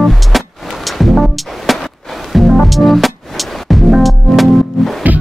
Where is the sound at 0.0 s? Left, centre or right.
Centre.